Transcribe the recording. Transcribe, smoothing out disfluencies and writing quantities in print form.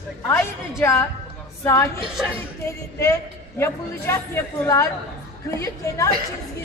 Ayrıca sahil şeritlerinde yapılacak yapılar kıyı kenar çizgisi.